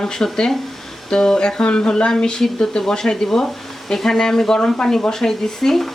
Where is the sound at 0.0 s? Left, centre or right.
Left.